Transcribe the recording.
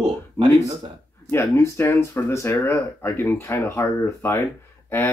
Cool. I didn't know that. Yeah, newsstands for this era are getting kind of harder to find. And